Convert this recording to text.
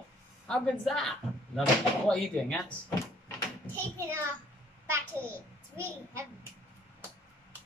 How good's that? Love it. What are you doing, Ants? Taping our battery. It's really heavy.